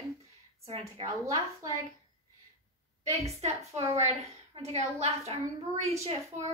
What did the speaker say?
So we're gonna take our left leg, big step forward. We're gonna take our left arm and reach it forward.